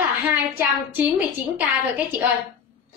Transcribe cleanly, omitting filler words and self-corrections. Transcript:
Là 299k thôi các chị ơi.